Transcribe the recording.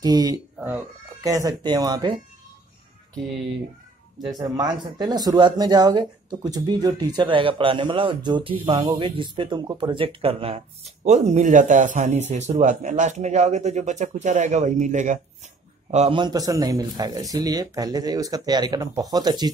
कि कह सकते हैं वहाँ पे कि जैसे मांग सकते हैं ना, शुरुआत में जाओगे तो कुछ भी जो टीचर रहेगा पढ़ाने वाला, जो चीज़ मांगोगे जिस पे तुमको प्रोजेक्ट करना है वो मिल जाता है आसानी से शुरुआत में। लास्ट में जाओगे तो जो बचा खुचा रहेगा वही मिलेगा, मन पसंद नहीं मिल पाएगा। इसीलिए पहले से ही उसका तैयारी करना बहुत अच्छी।